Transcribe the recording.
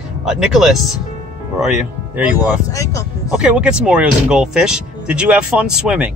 Nicholas, where are you? There you are. Okay, we'll get some Oreos and Goldfish. Did you have fun swimming?